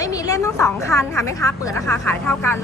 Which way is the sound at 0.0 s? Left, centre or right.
Centre.